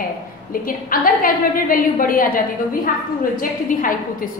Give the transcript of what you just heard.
है। लेकिन अगर कैलकुलेटेड वैल्यू बड़ी आ जाती है तो we have to reject the hypothesis.